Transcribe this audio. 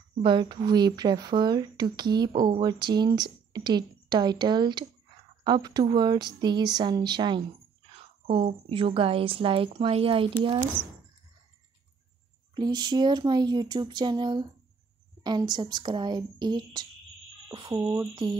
But we prefer to keep our chins titled up towards the sunshine. Hope you guys like my ideas. Please share my YouTube channel and subscribe it for the